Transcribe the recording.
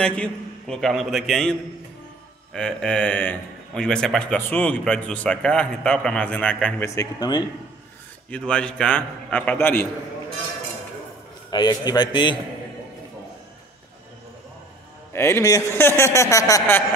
Aqui, colocar a lâmpada aqui ainda. Onde vai ser a parte do açougue, para desossar a carne e tal, para armazenar a carne vai ser aqui também. E do lado de cá, a padaria. Aí aqui vai ter... É ele mesmo.